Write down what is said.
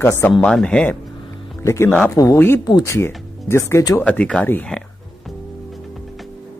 का सम्मान है, लेकिन आप वो ही पूछिए जिसके जो अधिकारी हैं।